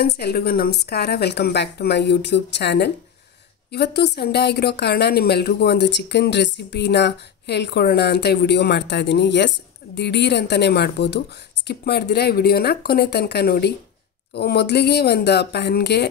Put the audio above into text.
Friends, ಎಲ್ರಿಗೂ ನಮಸ್ಕಾರ. Welcome back to my YouTube channel. ಇವತ್ತು ಸಂಡೇ ಆಗಿರೋ ಕಾರಣ ನಿಮ್ಮೆಲ್ರಿಗೂ ಒಂದು ಚಿಕನ್ ರೆಸಿಪಿನ ಹೇಳ್ಕೊಡೋಣ ಅಂತ ಈ ವಿಡಿಯೋ ಮಾಡ್ತಾಯಿದ್ದೀನಿ. ಎಸ್, ದಿಢೀರ್ ಅಂತಲೇ ಮಾಡ್ಬೋದು. ಸ್ಕಿಪ್ ಮಾಡ್ದಿರಾ ಈ ವಿಡಿಯೋನ ಕೊನೆ ತನಕ ನೋಡಿ. ಸೊ ಮೊದಲಿಗೆ ಒಂದು ಪ್ಯಾನ್ಗೆ